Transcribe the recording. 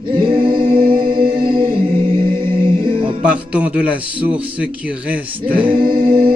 En partant de la source qui reste.